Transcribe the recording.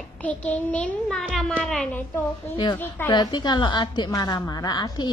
Bikinin marah-marah, nah itu Yo, cerita ya. Berarti kalau adik marah-marah, adik.